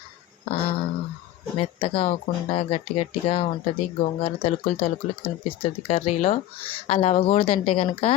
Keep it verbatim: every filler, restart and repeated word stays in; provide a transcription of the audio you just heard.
మెత్తగా అవ్వకుండా గట్టి గట్టిగా ఉంటుంది. గోంగూర తలుకులు తలుకులు కనిపిస్తుంది కర్రీలో. అలా అవ్వకూడదంటే కనుక.